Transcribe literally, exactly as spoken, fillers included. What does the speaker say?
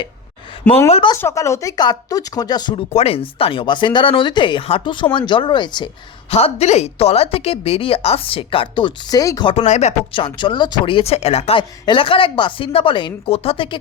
মঙ্গলবার সকাল হতেই কার্তুজ খোঁজা শুরু করেন স্থানীয় বাসিন্দারা। নদীতে হাঁটু সমান জল রয়েছে, হাত দিলেই তলা থেকে বেরিয়ে আসছে কার্তুজ। সেই ঘটনায় ব্যাপক চাঞ্চল্য ছড়িয়েছে এলাকায়। এলাকার এক বাসিন্দা বলেন, কোথা থেকে